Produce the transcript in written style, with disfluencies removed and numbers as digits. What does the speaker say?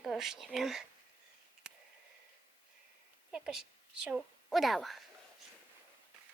Bo już nie wiem. Jakoś się udało.